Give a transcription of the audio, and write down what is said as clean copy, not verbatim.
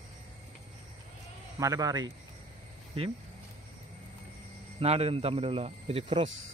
മലബാറിയും നാടനും തമ്മിലുള്ള ഒരു ക്രോസ്.